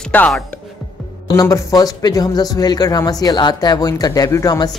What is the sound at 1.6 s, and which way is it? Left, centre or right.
Speech, left.